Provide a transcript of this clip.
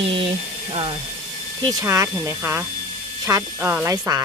มี ที่ชาร์จเห็นไหมคะ ชาร์จไร้สาย